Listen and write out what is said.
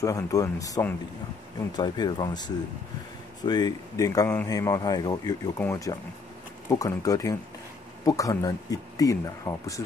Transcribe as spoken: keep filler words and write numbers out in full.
所以很多人送礼啊，用宅配的方式，所以连刚刚黑猫他也都有有跟我讲，不可能隔天，不可能一定的哈，不是。